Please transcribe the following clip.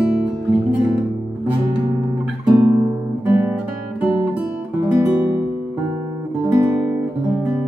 (no speech)